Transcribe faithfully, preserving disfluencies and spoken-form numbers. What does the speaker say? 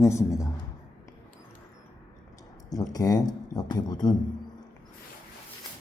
했습니다. 이렇게 옆에 묻은.